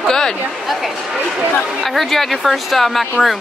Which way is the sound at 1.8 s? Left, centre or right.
Centre.